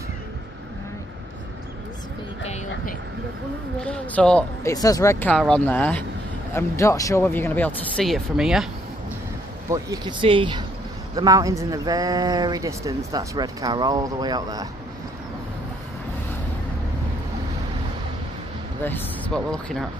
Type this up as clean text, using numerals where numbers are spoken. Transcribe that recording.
So it says Redcar on there. I'm not sure whether you're going to be able to see it from here, but you can see the mountains in the very distance. That's Redcar all the way out there. This is what we're looking at.